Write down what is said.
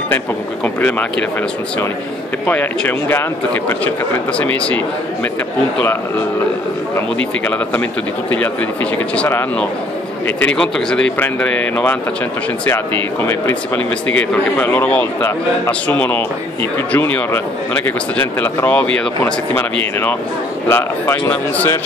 Tempo con cui compri le macchine e fai le assunzioni. E poi c'è un Gantt che per circa 36 mesi mette a punto la modifica, l'adattamento di tutti gli altri edifici che ci saranno. E tieni conto che se devi prendere 90-100 scienziati come principal investigator, che poi a loro volta assumono i più junior, non è che questa gente la trovi e dopo una settimana viene, no? Fai un search.